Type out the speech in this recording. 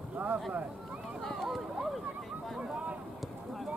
Lovely.